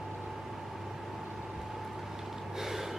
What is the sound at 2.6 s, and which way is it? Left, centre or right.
Gasp, centre.